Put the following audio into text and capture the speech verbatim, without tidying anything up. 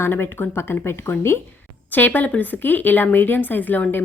నానబెట్టుకొని పక్కన పెట్టుకోండి. చేపల పులుసుకి ఇలా మీడియం సైజులో ఉండే.